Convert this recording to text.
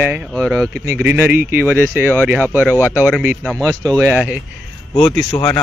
है और कितनी ग्रीनरी की वजह से और यहाँ पर वातावरण भी इतना मस्त हो गया है, बहुत ही सुहाना।